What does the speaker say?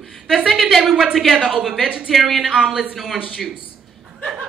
The second day we were together over vegetarian omelets and orange juice.